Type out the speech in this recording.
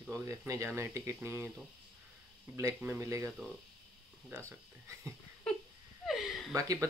को देखने जाना है, टिकट नहीं है तो ब्लैक में मिलेगा तो जा सकते हैं। बाकी।